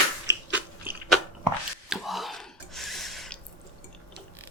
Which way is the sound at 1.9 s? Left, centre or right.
Centre.